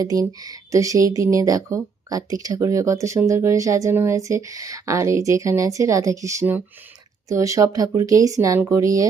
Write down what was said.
দিন। তো সেই দিনে দেখো কার্তিক ঠাকুরকে কত সুন্দর করে সাজানো হয়েছে। আর এই যে এখানে আছে রাধাকৃষ্ণ। তো সব ঠাকুরকেই স্নান করিয়ে।